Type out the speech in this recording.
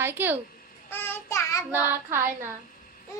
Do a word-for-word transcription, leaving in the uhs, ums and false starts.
খায় কেউ? না, খায় না।